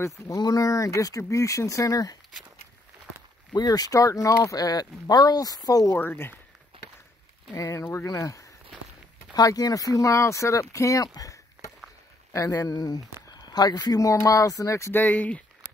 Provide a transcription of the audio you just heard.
With Loaner and Distribution Center. We are starting off at Burrell's Ford, and we're gonna hike in a few miles, set up camp, and then hike a few more miles the next day.